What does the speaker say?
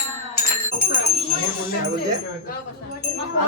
काय बोलते?